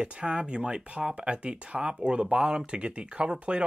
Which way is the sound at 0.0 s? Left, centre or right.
Right.